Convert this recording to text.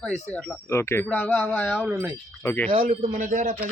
ఇస్తాయి అట్లా. ఇప్పుడు ఆ ఆవులు ఉన్నాయి. ఆవులు ఇప్పుడు మన దగ్గర.